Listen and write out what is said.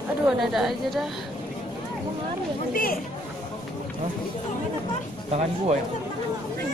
Aduh, ada-ada aja dah. Tangan gua ya.